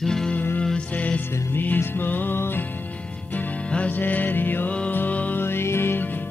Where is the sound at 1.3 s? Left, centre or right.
Left.